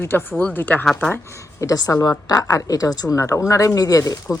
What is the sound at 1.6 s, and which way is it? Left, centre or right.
A woman's voice, left.